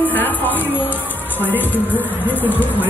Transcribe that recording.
หาของอยู่ขอให้ได้คุณทุกขอให้ได้คุณทุกขอ